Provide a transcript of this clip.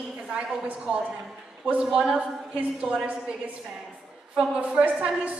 As I always called him, was one of his daughter's biggest fans. From the first time he